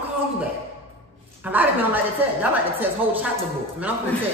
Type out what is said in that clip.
Call you back. A lot of men don't like to text. Y'all like to text whole chapter books. Man, I'm gonna text.